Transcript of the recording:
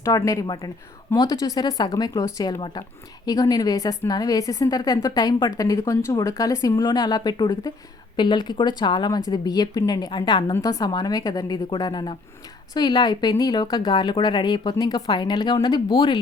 Extraordinary మాట అండి. మూత చూసారా, సగమే క్లోజ్ చేయాలన్నమాట. ఇగో నేను వేసేస్తున్నాను. వేసేసిన తర్వాత ఎంతో టైం పడుతుంది, ఇది కొంచెం ఉడకాలి. సిమ్లోనే అలా పెట్టి ఉడికితే పిల్లలకి కూడా చాలా మంచిది. బియ్యం పిండి అండి, అంటే అన్నంతో సమానమే కదండి ఇది కూడా నాన్న. సో ఇలా అయిపోయింది. ఇలా ఒక గారెలు కూడా రెడీ అయిపోతుంది. ఇంకా ఫైనల్గా ఉన్నది బూరెలు.